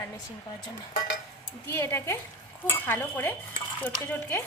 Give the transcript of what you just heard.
Garnishing করার জন্য। দিয়ে এটাকে খুব ভালো করে চটকে চটকে।